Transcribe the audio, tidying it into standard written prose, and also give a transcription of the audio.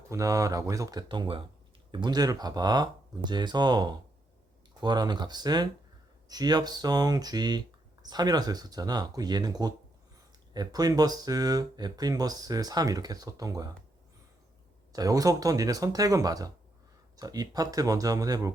구나 라고 해석됐던 거야. 문제를 봐봐. 문제에서 구하라는 값은 G 합성 G3이라 써 있었잖아. 그 얘는 곧 F inverse F inverse 3 이렇게 썼던 거야. 자, 여기서부터 니네 선택은 맞아. 자, 이 파트 먼저 한번 해볼게.